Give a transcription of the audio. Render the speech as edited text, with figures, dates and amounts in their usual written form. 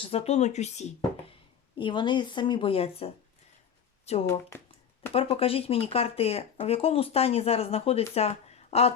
Затонуть усі. І вони самі бояться цього. Тепер покажіть мені карти, в якому стані зараз знаходиться.